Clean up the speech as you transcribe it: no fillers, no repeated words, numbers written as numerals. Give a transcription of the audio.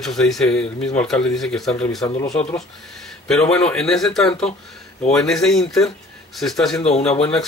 Hecho, se dice, el mismo alcalde dice que están revisando los otros, pero bueno, en ese tanto o en ese inter se está haciendo una buena acción.